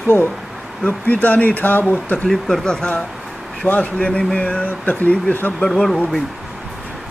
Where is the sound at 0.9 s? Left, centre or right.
Left.